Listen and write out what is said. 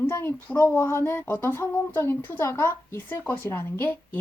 굉장히 부러워하는 어떤 성공적인 투자가 있을 것이라는 게.